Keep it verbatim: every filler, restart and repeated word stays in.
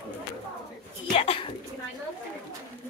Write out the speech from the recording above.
Yeah.